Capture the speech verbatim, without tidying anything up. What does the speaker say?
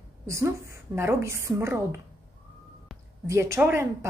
Znów narobi smrodu. Wieczorem.